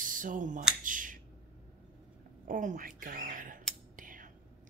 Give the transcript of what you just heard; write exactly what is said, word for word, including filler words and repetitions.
So much. Oh my God. Damn.